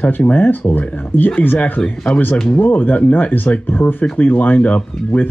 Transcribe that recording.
Touching my asshole right now. Yeah, exactly. I was like, whoa, that nut is like perfectly lined up with